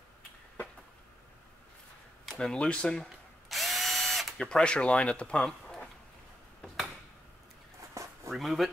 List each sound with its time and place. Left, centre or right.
2.2 s speech: centre
3.4 s drill: centre
4.5 s speech: centre
5.4 s a sound: centre
7.9 s a sound: right
8.3 s speech: centre